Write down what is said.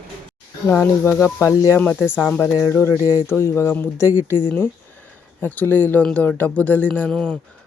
ನಾನಿವಾಗ ಪಲ್ಯ ಮತ್ತು ಸಾಂಬಾರು ಎರಡೂ ರೆಡಿ ಆಯಿತು. ಇವಾಗ ಮುದ್ದೆಗೆ ಇಟ್ಟಿದ್ದೀನಿ. ಆ್ಯಕ್ಚುಲಿ ಇಲ್ಲೊಂದು ಡಬ್ಬದಲ್ಲಿ ನಾನು.